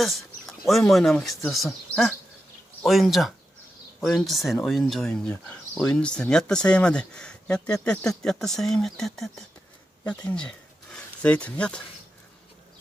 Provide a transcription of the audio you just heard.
Kız, oyun mu oynamak istiyorsun? Ha? Oyuncu. Oyuncu sen, oyuncu oyuncu. Oyuncu sen. Yat da seveyim hadi. Yat yat yat yat. Yat da seveyim, yat yat yat. Yat, yat İnci. Zeytin yat.